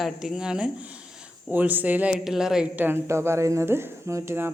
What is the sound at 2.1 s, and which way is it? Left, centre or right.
Speech, centre.